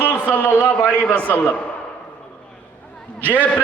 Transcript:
সাল্লাল্লাহু আলাইহি ওয়াসাল্লাম যে।